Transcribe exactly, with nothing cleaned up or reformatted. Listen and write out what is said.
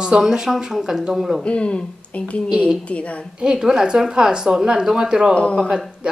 Sawmna hrang hrang kan dawng lo. Um engtin nge in tih dan? Hei tunah chuan kha sawmna an dawng a tiraw pakhat.